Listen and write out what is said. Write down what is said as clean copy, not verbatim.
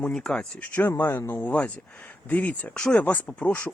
Комунікації. Що я маю на увазі? Дивіться, якщо я вас попрошу.